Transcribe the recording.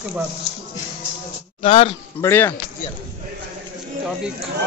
के बाद। यार बढ़िया। तो अभी खा।